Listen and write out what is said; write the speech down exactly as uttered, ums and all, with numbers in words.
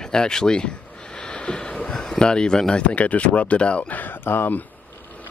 Actually, not even. I think I just rubbed it out. Um,